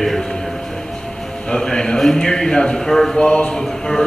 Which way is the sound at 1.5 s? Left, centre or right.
Centre.